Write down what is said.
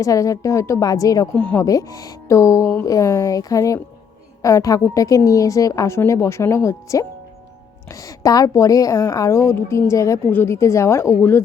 4:30 হয়তো বাজে, এরকম হবে। তো এখানে ঠাকুরটাকে নিয়ে এসে আসনে বসানো হচ্ছে। তারপরে আরও 2-3 জায়গায় পুজো দিতে যাওয়ার, ওগুলো।